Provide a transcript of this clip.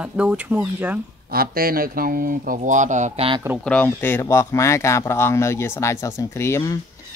ដូរឈ្មោះអញ្ចឹង? អត់ទេនៅក្នុងប្រវត្តិការគ្រប់គ្រងប្រទេសរបស់ខ្មែរ ការព្រះអង្គនៅជាស្ដេចសឹកសង្គ្រាម។